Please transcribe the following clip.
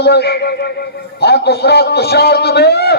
आणि दुसरा तुषार दुबे.